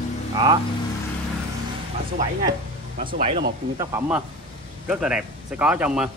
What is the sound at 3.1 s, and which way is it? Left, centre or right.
Speech, right.